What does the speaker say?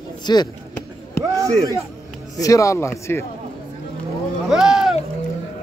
سير سير سير على الله سير.